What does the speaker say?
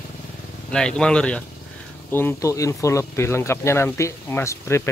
Nah, itu mang lur ya. Untuk info lebih lengkapnya nanti Mas Pri.